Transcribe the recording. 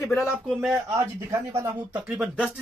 बिलाल आपको मैं आज दिखाने वाला हूँ तकरीबन 10।